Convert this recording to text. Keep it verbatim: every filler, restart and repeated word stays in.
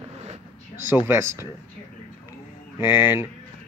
Sylvester. And